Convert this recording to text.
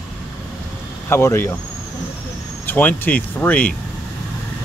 How old are you? 23.